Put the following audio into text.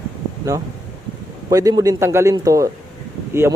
No? Pwede mo din tanggalin to.